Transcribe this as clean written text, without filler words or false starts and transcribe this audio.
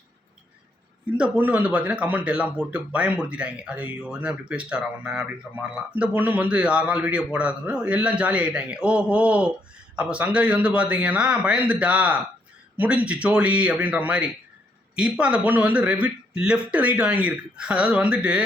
இந்த பொண்ணு வந்து பார்த்தீங்கன்னா கமெண்ட் எல்லாம் போட்டு பயமுறுத்திட்டாங்க. ஐயோ என்ன இப்படி பேசிட்டாரா உன்ன அப்படின்ற மாதிரிலாம். இந்த பொண்ணு வந்து 6 நாள் வீடியோ போடாதுன்னு எல்லாம் ஜாலி ஆகிட்டாங்க. ஓஹோ, அப்போ சங்கவி வந்து பார்த்தீங்கன்னா பயந்துட்டா, முடிஞ்சு சோழி அப்படின்ற மாதிரி. இப்போ அந்த பொண்ணு வந்து Revit left right வாங்கியிருக்கு. அதாவது வந்துட்டு.